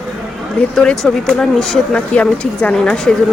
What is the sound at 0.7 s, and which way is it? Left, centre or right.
Speech, centre.